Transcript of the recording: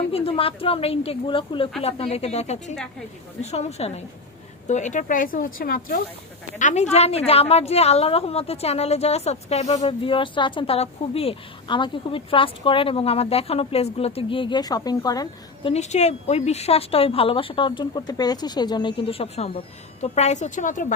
কিন্তু মাত্র আমরা ইনটেকগুলো খুলে খুলে আপনাদেরকে দেখাচ্ছি, সমস্যা নাই। তো এটার প্রাইসও হচ্ছে মাত্র, আমি জানি যে আমার যে আল্লাহ রহমতের চ্যানেলে যারা সাবস্ক্রাইবার বা ভিউয়ার্সরা আছেন তারা আমাকে খুবই ট্রাস্ট করেন এবং আমার দেখানো প্লেসগুলোতে গিয়ে গিয়ে শপিং করেন। তো নিশ্চয়ই ওই বিশ্বাসটা, ওই ভালোবাসাটা অর্জন করতে পেরেছি, সেই জন্যই কিন্তু সব সম্ভব। তো প্রাইস হচ্ছে মাত্র।